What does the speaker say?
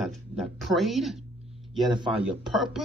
not prayed. You haven't found your purpose.